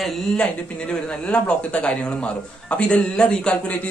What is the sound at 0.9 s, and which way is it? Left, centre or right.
Speech, left.